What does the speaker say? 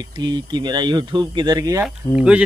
कि मेरा यूट्यूब किधर गया, कुछ।